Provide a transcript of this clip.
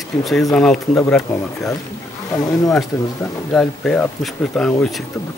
Kimseyi zan altında bırakmamak lazım. Ama üniversitemizden Galip Bey'e 61 tane oy çıktı. Bu